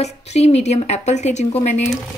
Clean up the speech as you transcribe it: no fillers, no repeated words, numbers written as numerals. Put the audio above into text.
3 medium Apple थे जिनको मैंने